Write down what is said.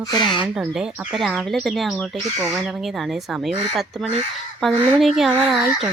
ഒരു ആണ്ടുണ്ട്. അപ്പോൾ രാവിലെ തന്നെ അങ്ങോട്ടേക്ക് പോകാനിറങ്ങിയതാണ്. സമയം ഒരു 10 മണി 11 മണിയൊക്കെ ആവാറായിട്ടുണ്ട്.